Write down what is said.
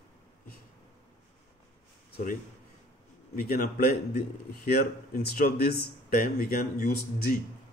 Sorry, we can apply here instead of this term we can use G.